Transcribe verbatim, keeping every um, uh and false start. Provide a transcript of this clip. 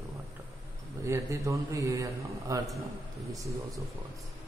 Water. But here they don't do air, no? Earth, no? So this is also false.